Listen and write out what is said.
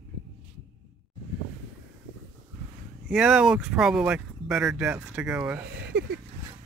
Yeah, that looks probably like better depth to go with.